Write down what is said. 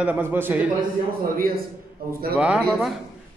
Nada más voy a seguir. ¿Qué te parece si vamos a las vías a buscar Va, va, va.